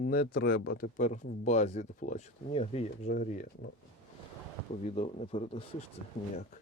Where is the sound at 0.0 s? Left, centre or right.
Left.